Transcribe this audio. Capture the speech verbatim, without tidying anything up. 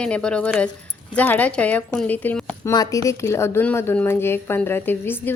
देण्याबरोबरच झाडाच्या या कुंडीतील माती देखील अधूनमधून म्हणजे एक पंधरा ते वीस दिवस.